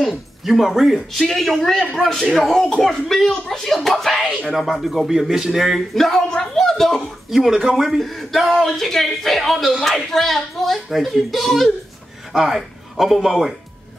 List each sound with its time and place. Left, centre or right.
0.1 s a man's voice: centre
7.2 s a man's voice: centre